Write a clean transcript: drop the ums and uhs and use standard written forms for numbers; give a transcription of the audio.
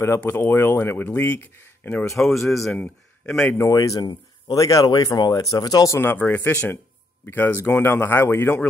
it up with oil and it would leak, and there was hoses and it made noise, and well, they got away from all that stuff. It's also not very efficient because going down the highway, you don't really